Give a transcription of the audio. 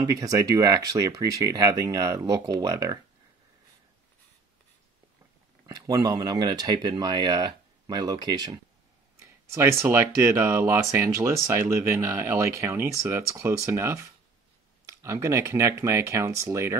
Because I do actually appreciate having local weather. One moment, I'm going to type in my location. So I selected Los Angeles. I live in LA County, so that's close enough. I'm going to connect my accounts later.